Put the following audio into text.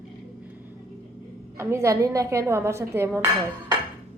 আমি জানি না কেন আমার সাথে এমন হয়।